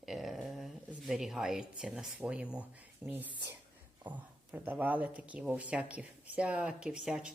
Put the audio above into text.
зберігаються на своєму місці. О, продавали такі во всякі, всякі, всячини.